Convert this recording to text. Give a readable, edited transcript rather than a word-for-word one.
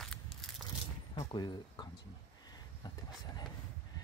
こういう感じになってますよね。